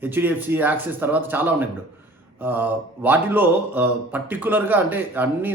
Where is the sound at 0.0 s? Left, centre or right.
Centre.